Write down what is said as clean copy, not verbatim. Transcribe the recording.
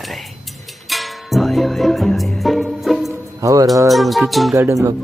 હાય હાય હાય હાય. હવાર હવારમાં કિચન ગાર્ડનમાં.